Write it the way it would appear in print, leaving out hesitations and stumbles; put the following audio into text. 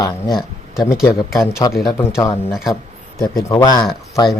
างเนี่ยจะไม่เกี่ยวกับการช็อตหรือลัดวงจรนะครับ แต่เป็นเพราะว่าไฟ